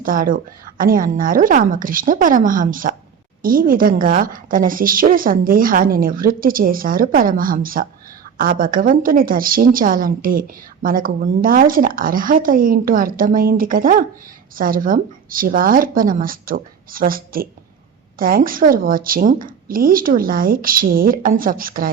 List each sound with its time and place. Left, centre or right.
0.0 s a woman's voice: right